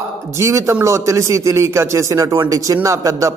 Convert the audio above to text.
జీవితంలో తెలిసి తెలియక చేసినటువంటి చిన్న పెద్ద